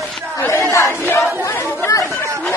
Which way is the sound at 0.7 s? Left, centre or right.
Left.